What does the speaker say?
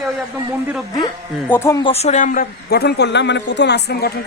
ওই একদম মন্দির অবধি প্রথম বছরে আমরা গঠন করলাম, মানে প্রথম আশ্রম গঠন।